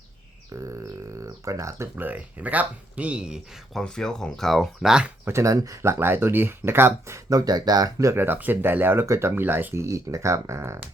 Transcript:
เออก็หนาตึบเลยเห็นไหมครับ นี่ความเฟี้ยวของเขานะ เพราะฉะนั้นหลากหลายตัวนี้นะครับ นอกจากจะเลือกระดับเส้นได้แล้ว แล้วก็จะมีหลายสีอีกนะครับ